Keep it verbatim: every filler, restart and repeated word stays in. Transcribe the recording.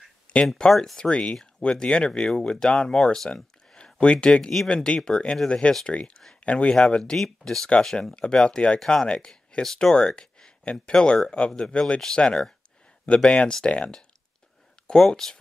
In part three, with the interview with Don Morrison, we dig even deeper into the history, and we have a deep discussion about the iconic, historic, and pillar of the village center, the bandstand. Quotes.